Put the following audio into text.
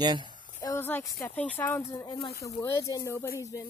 Again? It was like stepping sounds in like the woods, and nobody's been.